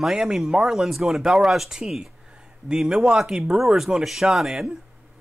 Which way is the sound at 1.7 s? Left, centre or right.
Centre.